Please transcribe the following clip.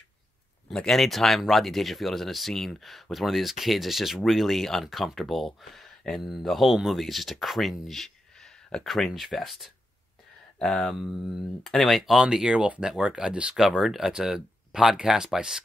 Like, anytime Rodney Dangerfield is in a scene with one of these kids, it's just really uncomfortable. And the whole movie is just a cringe fest. Anyway, on the Earwolf Network, I discovered it's a podcast by